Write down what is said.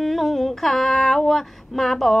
นุ่งขาวมาบอ